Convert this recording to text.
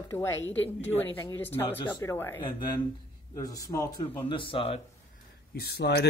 Away. You didn't do anything. You just telescoped it away. And then there's a small tube on this side. You slide it.